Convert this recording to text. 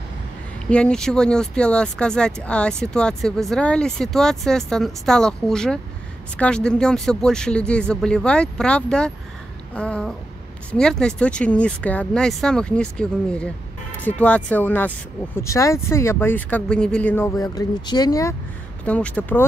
Я ничего не успела сказать о ситуации в Израиле. Ситуация стала хуже. С каждым днем все больше людей заболевает. Правда, смертность очень низкая, одна из самых низких в мире. Ситуация у нас ухудшается. Я боюсь, как бы не ввели новые ограничения, потому что просто